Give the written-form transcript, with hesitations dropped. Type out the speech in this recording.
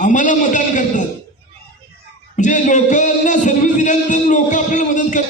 आम्हाला मतदान करतात. म्हणजे लोकांना सर्व्हिस दिल्यानंतर लोक आपल्याला मदत करतात.